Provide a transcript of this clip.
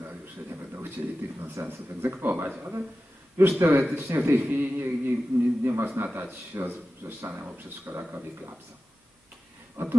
Funkcjonariusze nie będą chcieli tych nonsensów egzekwować, ale już teoretycznie w tej chwili nie można dać rozwrzeszczanemu przedszkolakowi klapsa. Otóż